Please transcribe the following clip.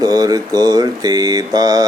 করতে।